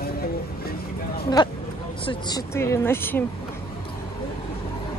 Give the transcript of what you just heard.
24 на 7.